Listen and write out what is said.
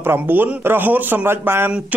19រហូតសម្រេចបាន។